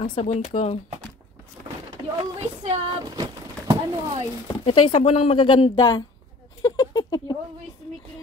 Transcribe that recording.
Ang sabon ko. You always, ano ay, Ito yung sabon ng magaganda. You always making.